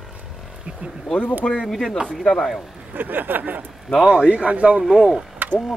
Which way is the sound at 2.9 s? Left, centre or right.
Right.